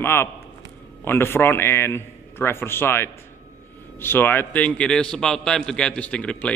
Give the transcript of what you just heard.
Up on the front end driver's side. So I think it is about time to get this thing replaced.